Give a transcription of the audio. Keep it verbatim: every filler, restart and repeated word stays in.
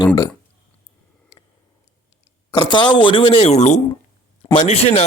ഉണ്ട്. കർത്താവ് ഒരുവനേ ഉള്ളൂ, മനുഷ്യനാ.